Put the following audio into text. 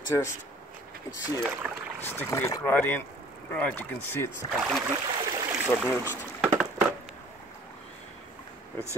Test. Let's see it. Sticking it right in. Right, you can see it's completely submerged. Let's see.